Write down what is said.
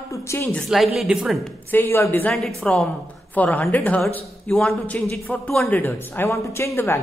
To change slightly different. Say you have designed it for 100 Hertz, you want to change it for 200 Hertz. I want to change the value.